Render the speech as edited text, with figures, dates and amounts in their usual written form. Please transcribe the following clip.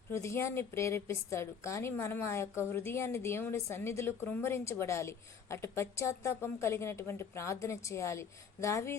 హృదయాన్ని ప్రేరేపిస్తాడు. కానీ మనం ఆ యొక్క హృదయాన్ని దేవుని సన్నిధిలో కృమ్మరించబడాలి. అటు పశ్చాత్తాపం కలిగినటువంటి ప్రార్థన చేయాలి. దావీదు.